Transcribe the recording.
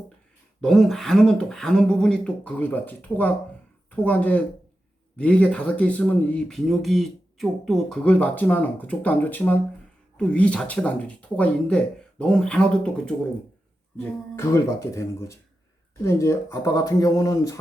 너무 많으면 또 많은 부분이 또 그걸 받지. 토가 이제 네 개, 다섯 개 있으면 이 비뇨기 쪽도 그걸 받지만 그쪽도 안 좋지만 또 위 자체도 안 좋지. 토가 인데 너무 많아도 또 그쪽으로 이제 그걸 받게 되는 거지. 근데 이제 아빠 같은 경우는.